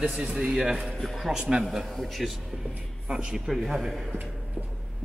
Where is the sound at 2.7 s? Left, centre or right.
Right.